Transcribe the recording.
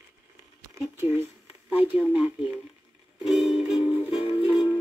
Pictures by Joe Matthew.